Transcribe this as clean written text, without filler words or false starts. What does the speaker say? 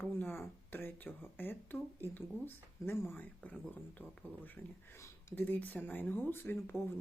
Руна третього ету, Інгуз, не має перегорнутого положення. Дивіться на Інгуз, він повністю.